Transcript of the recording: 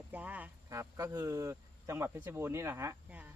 จ้า ครับ ก็คือจังหวัดเพชรบูรณ์นี่แหละฮะ จ้า